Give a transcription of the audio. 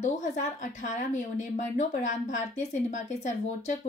2018 में उन्हें मरणोपरांत भारतीय सिनेमा के सर्वोच्च।